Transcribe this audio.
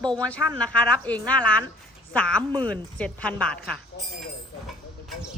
โปรโมชั่นนะคะ รับเองหน้าร้าน 37,000 บาทค่ะ